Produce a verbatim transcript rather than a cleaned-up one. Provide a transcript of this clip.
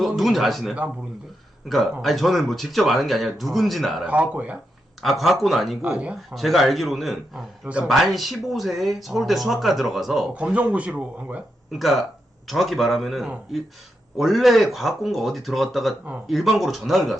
누군지 아시나요? 난 모르는데. 어. 그러니까 아니 저는 뭐 직접 아는 게 아니라 누군지는 알아요. 과학고야? 아, 과학고는 아니고 아니야? 어. 제가 알기로는 어. 그러니까 만 십오 세에 서울대 어. 수학과 들어가서 어, 검정고시로 한 거야? 그러니까 정확히 말하면은 어. 이- 원래 과학고인가 어디 들어갔다가 어. 일반고로 전학을 갔어요.